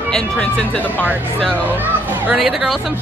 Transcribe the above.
entrance into the park. So we're gonna get the girls some